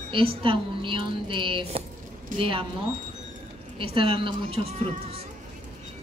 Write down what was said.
Esta unión de amor está dando muchos frutos.